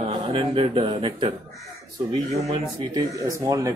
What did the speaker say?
Unended nectar. So we humans, we take a small nectar.